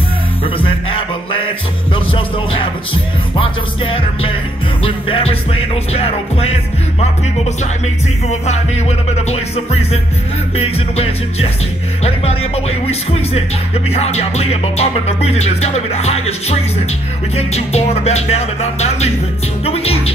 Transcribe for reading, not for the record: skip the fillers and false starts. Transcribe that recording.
Represent Avalanche, those shells don't have a chance. Watch them scatter, man. We're embarrassed, laying those battle plans. My people beside me, team people behind me, with a bit of voice of reason. Biggs and Wedge and Jesse. Anybody in my way, we squeeze it. You're behind me, I'm bleeding, but I'm in the region. It's gotta be the highest treason. We came too far to back down, and I'm not leaving. Do we even?